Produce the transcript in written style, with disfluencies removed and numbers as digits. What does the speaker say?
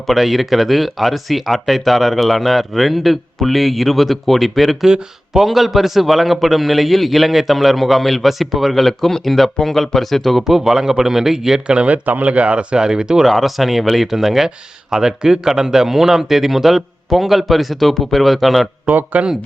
இருக்கிறது. அரிசி அட்டைதாரர்களான 2.20 கோடி பேருக்கு பொங்கல் பரிசு வழங்கப்படும் நிலையில் இலங்கை தமிழர் முகாமில் வசிப்பவர்களுக்கும் இந்த பொங்கல் பரிசு தொகுப்பு வழங்கப்படும் என்று ஏற்கனவே தமிழக அரசு அறிவித்து ஒரு அரசாணையை வெளியிட்டிருந்தாங்க. அதற்கு கடந்த 3ஆம் தேதி முதல் பொங்கல் பரிசு தொகுப்பு பெறுவதற்கான டோக்கன்.